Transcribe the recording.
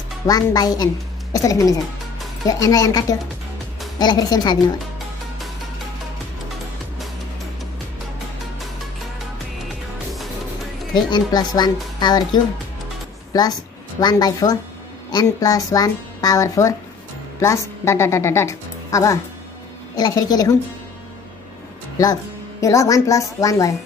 1 by n यस्तो लेख्न मिल्छ। यो एन र एन काट्यो, यसलाई फेरि same सारिदिनु। 3n plus 1 power cube plus 1 by 4 n plus 1 power 4 plus dot dot dot dot dot। अब यसलाई फेरि के लेखौँ? लग, यो लग 1 प्लस 1 भयो।